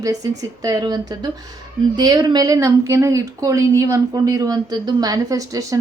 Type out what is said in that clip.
Blessing ಸಿಗ್ತಾ ಇರುವಂಥದ್ದು. ದೇವ್ರ ಮೇಲೆ ನಂಬಿಕೆನ ಇಟ್ಕೊಳ್ಳಿ. ನೀವು ಅಂದ್ಕೊಂಡಿರುವಂಥದ್ದು ಮ್ಯಾನಿಫೆಸ್ಟೇಷನ್.